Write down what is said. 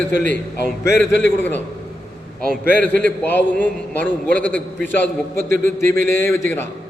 சொல்லி அவன் பேரை சொல்லி கொடுக்கணும். அவன் பேரை சொல்லி பாவமும் மனு உலகத்துக்கு பிசாசு 38 தீமையிலே வச்சுக்கிறான்.